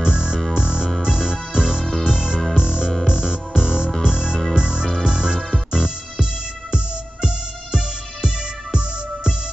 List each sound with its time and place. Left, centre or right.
0.0 s music: right